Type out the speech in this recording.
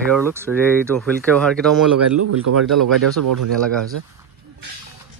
বাহিৰৰ লুকছ। এইটো হুইল কভাৰকেইটাও মই লগাই দিলোঁ। হুইল কভাৰকেইটা লগাই দিয়াৰ পিছত বৰ ধুনীয়া লগা হৈছে।